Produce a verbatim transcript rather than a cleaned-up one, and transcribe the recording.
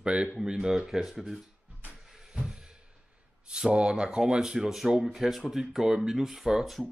Tilbage på min uh, kassekredit. Så når der kommer en situation med kassekredit går i minus fyrre tusind.